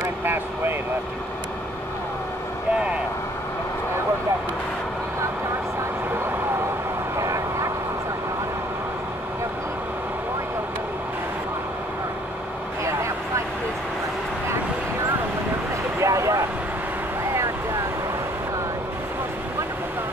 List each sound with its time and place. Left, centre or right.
0.2 s vehicle: right
7.2 s vehicle: right
16.0 s vehicle: right